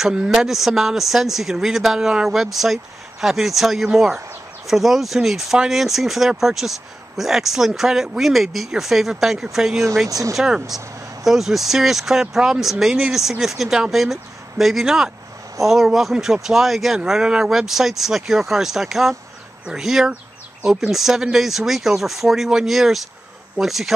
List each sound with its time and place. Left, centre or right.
0.0 s speech: centre
10.0 s speech: right
10.3 s speech: centre